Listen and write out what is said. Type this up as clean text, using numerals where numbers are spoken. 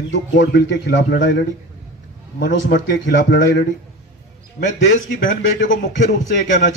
Hindu code bill के खिलाफ लड़ाई लड़ी, मनुस्मृति के खिलाफ लड़ाई लड़ी। मैं देश की बहन बेटियों को मुख्य रूप से यह कहना।